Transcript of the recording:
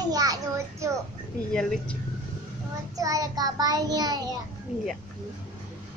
Ya lucu. Iya lucu. Lucu ada kabarnya ya. Iya.